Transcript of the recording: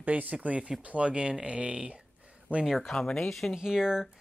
Basically, if you plug in a linear combination here,